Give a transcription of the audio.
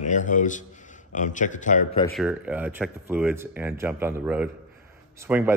Air hose, checked the tire pressure, checked the fluids, and jumped on the road. Swing by.